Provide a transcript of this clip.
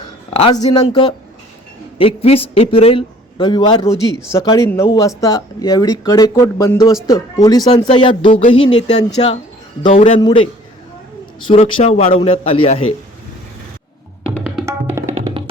आज दिनांक 21 एप्रिल रविवार रोजी सकाळी 9 वाजता यावेळी कडेकोट बंदोबस्त पोलिसांचा या दोघंही नेत्यांच्या दौऱ्यांमुळे सुरक्षा वाढवण्यात आली आहे.